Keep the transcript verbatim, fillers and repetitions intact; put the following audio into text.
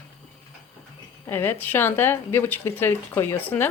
Evet, şu anda bir buçuk litrelik koyuyorsun, değil